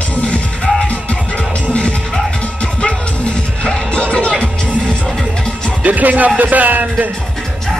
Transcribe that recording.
The king of the band.